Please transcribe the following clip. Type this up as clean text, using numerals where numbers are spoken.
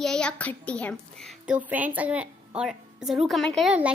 है या खट्टी है। तो फ्रेंड्स अगर और ज़रूर कमेंट करें, लाइक।